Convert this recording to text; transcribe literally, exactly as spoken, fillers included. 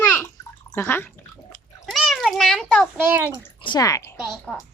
นะคะ แม่เหมือนน้ำตกเลย ใช่ แต่ก็